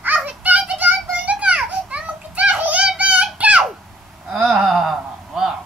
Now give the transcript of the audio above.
آہ، واہ۔